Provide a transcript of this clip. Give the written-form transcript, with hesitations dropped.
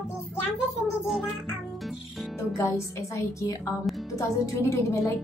ध्यान से सुन लीजिएगा। तो गाइस ऐसा है कि 2020 में लाइक।